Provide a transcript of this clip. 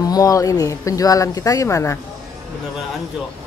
Mall ini, penjualan kita gimana? Benar-benar anjlok.